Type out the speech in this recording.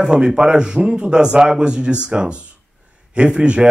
Leva-me para junto das águas de descanso. Refrigera.